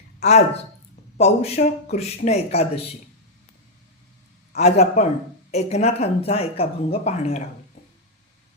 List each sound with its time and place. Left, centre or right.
0.2 s speech: left
4.5 s speech: left